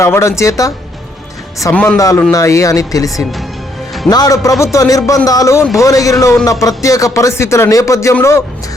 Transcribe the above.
అవ్వడం చేత సంబంధాలున్నాయి అని తెలిసింది. నాడు ప్రభుత్వ నిర్బంధాలు, భువనగిరిలో ఉన్న ప్రత్యేక పరిస్థితుల నేపథ్యంలో